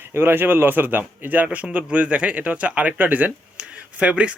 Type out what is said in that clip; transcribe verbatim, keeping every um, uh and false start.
এগুলো হিসেবে লসের দাম। এই যে আরেকটা সুন্দর ড্রেস দেখাই, এটা হচ্ছে আরেকটা ডিজাইন ফেব্রিক্স।